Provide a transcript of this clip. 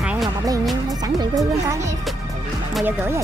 Một ly nhiêu để sẵn review luôn coi. 10 giờ rưỡi rồi.